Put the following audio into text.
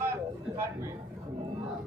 থাকবে।